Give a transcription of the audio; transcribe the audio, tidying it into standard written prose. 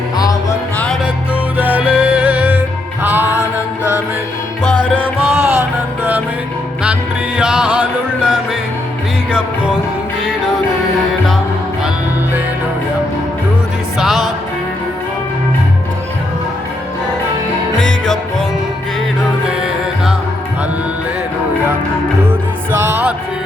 அவர் நடத்துதலே ஆனந்தமே பரமானந்தமே, நன்றியாலுள்ளமே மிக பொங்கிடுதே நாம் அல்லேலூயா துதி சாற்றிடுவோம். மிக பொங்கிடுதே நாம் அல்லேலூயா துதி சாற்றி.